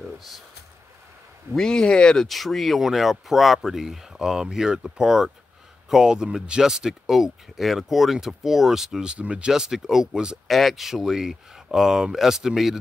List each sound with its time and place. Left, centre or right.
1.6 s speech: centre
2.2 s speech: centre
9.1 s speech: right
9.5 s speech: centre
10.5 s speech: centre